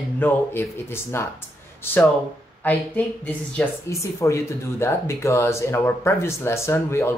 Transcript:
No if it is not. So I think this is just easy for you to do that because in our previous lesson, we